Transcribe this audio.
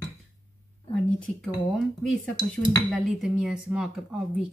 Och ni tycker om. Visa person gillar lite mer smak av.